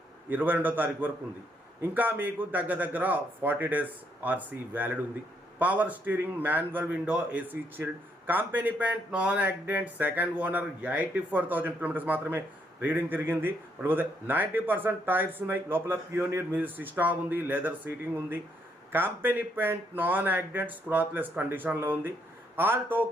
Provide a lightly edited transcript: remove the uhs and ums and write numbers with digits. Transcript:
22వ తారీఖు వరకు ఉంది. ఇంకా మీకు దగ్గర దగ్గర 40 days RC valid ఉంది. Power steering, manual window, AC chilled, company paint, non accident, second owner, 84,000 kilometers మాత్రమే రీడింగ్ తిరిగింది. లేకపోతే 90% టైర్స్ ఉన్నాయి. లోపల pioneer music system ఉంది, లెదర్ సీటింగ్ ఉంది. Company paint, non accident, scratchless కండిషన్లో ఉంది. ఆల్టో.